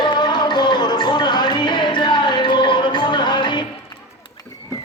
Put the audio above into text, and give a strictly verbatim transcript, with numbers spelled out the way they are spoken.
মোর মন হারিয়ে যায়, মোর মন হারিয়ে।